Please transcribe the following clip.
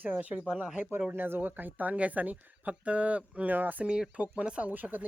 शेळीपालन आहे परवडण्याजोगं, काही ताण घ्यायचा नाही. फक्त असं मी ठोकपणे सांगू शकत नाही.